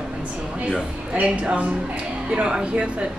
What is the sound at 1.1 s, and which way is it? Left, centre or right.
Speech, right.